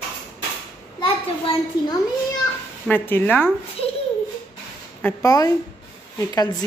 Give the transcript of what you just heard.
L'altro guantino mio. Metti là. E poi il calzino.